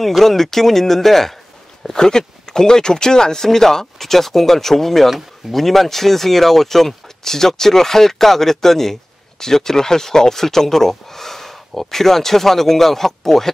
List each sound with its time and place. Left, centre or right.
0.0 s speech: centre
1.9 s speech: left